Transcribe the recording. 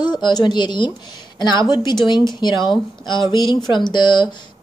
2018, and I would be doing, reading from the